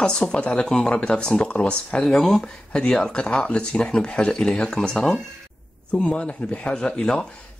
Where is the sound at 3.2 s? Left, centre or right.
Left.